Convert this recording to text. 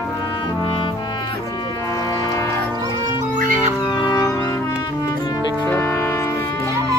Picture?